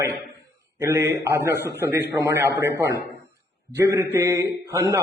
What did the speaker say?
એટલે આજના શુભ સંદેશ પ્રમાણે આપણે પણ જેવી રીતે હન્ના.